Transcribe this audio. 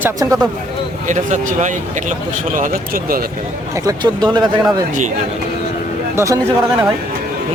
চাচ্ছেন কত? এটা চাচ্ছি ভাই 1,16,000, 14,000 টাকা। 1,14,000 হলে বেচা কেনা হবে? জি জি ভাই। 10-এর নিচে করা যায় না ভাই?